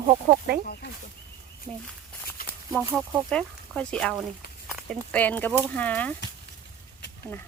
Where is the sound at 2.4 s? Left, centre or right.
Left.